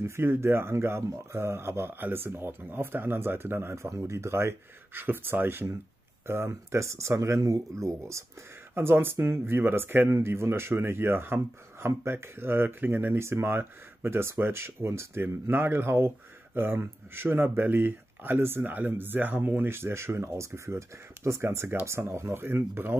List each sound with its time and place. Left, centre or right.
0.0 s speech: right
8.7 s speech: right